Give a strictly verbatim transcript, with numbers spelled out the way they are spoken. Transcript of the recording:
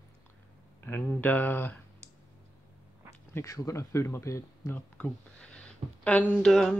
And uh, make sure I've got no food in my beard. No, cool. And um,